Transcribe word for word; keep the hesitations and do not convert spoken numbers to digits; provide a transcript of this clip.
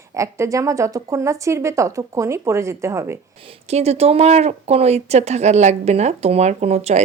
একটা জামা যতক্ষণ না ছিঁড়বে ততক্ষণই পরে যেতে হবে। কিন্তু তোমার কোনো ইচ্ছা থাকার লাগবে না, তোমার কোনো চয়েস।